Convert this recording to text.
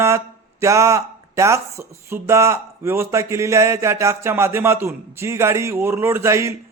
त्या टॅक्स सुद्धा व्यवस्था केलेली आहे. त्या टॅक्सच्या माध्यमातून जी गाडी ओव्हरलोड जाईल.